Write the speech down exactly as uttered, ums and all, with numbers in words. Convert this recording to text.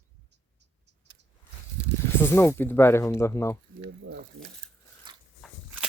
Знов під берегом догнав. Я бачу.